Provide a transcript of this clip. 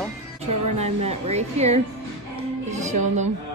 Trevor and I met right here. Just showing them.